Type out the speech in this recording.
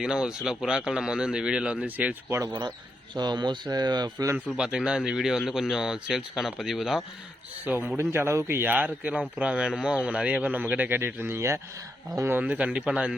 ஒரு சில புறாக்கள் நம்ம வந்து இந்த வீடியோவில் வந்து சேல்ஸ் போட போகிறோம். So most full and full பார்த்தீங்கன்னா இந்த வீடியோ வந்து கொஞ்சம் சேல்ஸுக்கான பதிவு தான். ஸோ முடிஞ்ச அளவுக்கு யாருக்கெல்லாம் புறா வேணுமோ அவங்க நிறைய பேர் நம்மக்கிட்ட கேட்டுட்டு இருந்தீங்க. அவங்க வந்து கண்டிப்பாக நான்.